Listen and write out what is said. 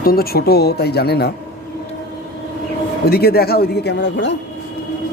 অত্যন্ত ছোট, তাই জানে না। ওইদিকে দেখা, ওইদিকে ক্যামেরা ঘোরা।